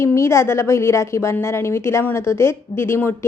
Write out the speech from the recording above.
मी दादाला पहिली राखी बांधणार आणि मी तिला म्हणत होते, दीदी मोठी.